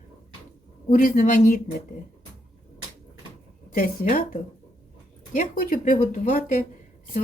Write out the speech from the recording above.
Урізноманітнити це свято, я хочу приготувати.